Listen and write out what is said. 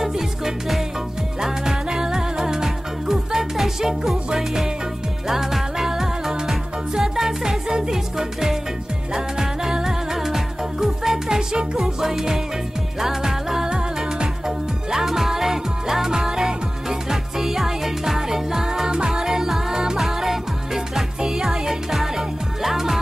În discoteci, la la la la la la, cu fete și cu băieți, la la la la la la, să dansez în discoteci, la la la la la la, cu fete și cu băieți, la la la la la la. La mare, la mare, distracția e tare, la mare, la mare, distracția e tare, la mare.